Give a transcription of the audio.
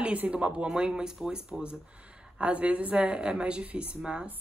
Ali sendo uma boa mãe, uma boa esposa. Às vezes é mais difícil, mas.